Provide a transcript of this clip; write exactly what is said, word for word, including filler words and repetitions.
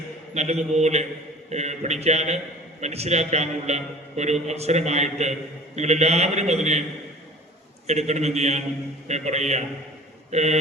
നല്ലതുപോലെ ഏഹ്, പഠിക്കാൻ മനസ്സിലാക്കാനുള്ള ഒരു അവസരമായിട്ട് നിങ്ങളെല്ലാവരും അതിനെ എടുക്കണമെന്ന് ഞാൻ ഏഹ്, പറയുകയാണ്. ഏഹ്.